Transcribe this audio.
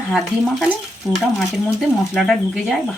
হাত দিয়ে মাখালে পুরোটা মাছের মধ্যে মশলাটা ঢুকে যায়।